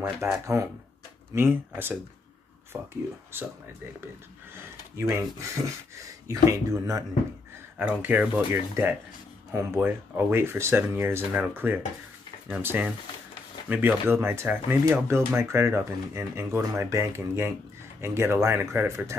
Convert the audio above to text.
Went back home. Me, I said, fuck you. Suck my dick, bitch. You ain't doing nothing to me. I don't care about your debt, homeboy. I'll wait for 7 years and that'll clear. You know what I'm saying? Maybe I'll build my tax. Maybe I'll build my credit up and go to my bank and yank and get a line of credit for